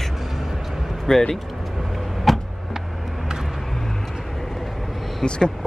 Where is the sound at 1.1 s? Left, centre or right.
Centre.